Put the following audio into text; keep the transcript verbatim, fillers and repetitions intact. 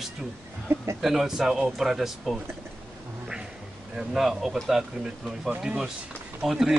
Too. Then also our brothers boat. Em na okata agreement lo because all three.